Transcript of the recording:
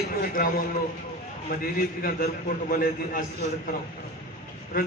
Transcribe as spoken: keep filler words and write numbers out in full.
గ్రామంలో మరి ఈ రీతిగా జరుపుకోవటం అనేది ఆశీర్వాదకరం.